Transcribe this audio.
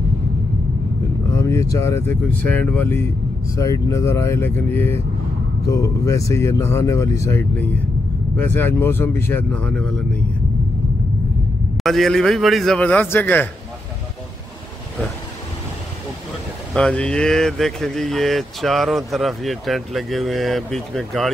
हम ये चाह रहे थे कोई सैंड वाली साइड नज़र आए, लेकिन ये तो वैसे ही है, नहाने वाली साइड नहीं है। वैसे आज मौसम भी शायद नहाने वाला नहीं है। हाँ जी अली भाई, बड़ी ज़बरदस्त जगह है। हाँ जी, ये देखें जी, ये चारों तरफ ये टेंट लगे हुए हैं, बीच में गाड़ी।